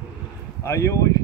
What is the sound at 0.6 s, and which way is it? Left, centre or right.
Speech, left.